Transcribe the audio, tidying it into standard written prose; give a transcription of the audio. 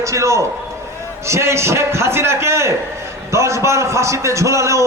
ছিল, সেই শেখ হাসিনাকে 10 বার ফাঁসিতে ঝুলালেও।